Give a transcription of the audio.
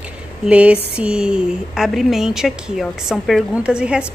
Ler esse abrimente aqui, ó, que são perguntas e respostas.